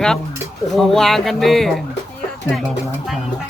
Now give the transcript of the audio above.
ครับ โอ้โหวางกันนี่ บางร้านค้า